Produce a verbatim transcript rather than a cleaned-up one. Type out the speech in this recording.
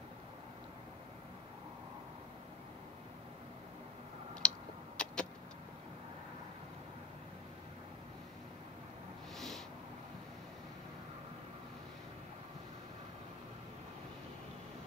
(no speech)